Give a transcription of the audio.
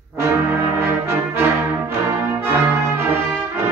(no speech)